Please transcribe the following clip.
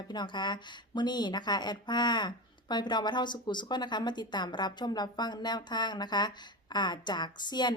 พี่น้องคะมื้อนี้นะคะแอดผ้าไปพี่น้องวัดเฮาสุขุสุขนะคะ มาติดตามรับชมรับฟังแนวทางนะคะ จากเซียน